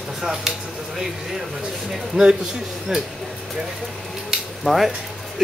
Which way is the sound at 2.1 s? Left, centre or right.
Right.